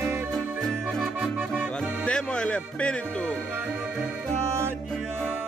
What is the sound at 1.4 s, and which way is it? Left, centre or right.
Music, right.